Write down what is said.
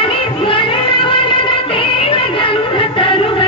ಸ್ವರ್ಣವನದ ತೇಜ ಗಂಧ ತರುಗಳ.